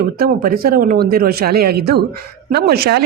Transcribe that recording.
ಉತ್ತಮ ಪರಿಸರವನ್ನು ಹೊಂದಿರುವ ಶಾಲೆಯಾಗಿದ್ದು, ನಮ್ಮ ಶಾಲೆ.